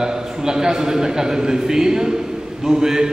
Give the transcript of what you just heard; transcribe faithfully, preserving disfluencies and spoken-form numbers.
Sulla casa detta Casa del Delfino, dove